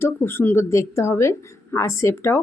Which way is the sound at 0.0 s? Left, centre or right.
Left.